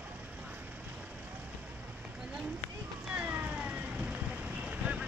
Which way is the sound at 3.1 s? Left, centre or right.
Right.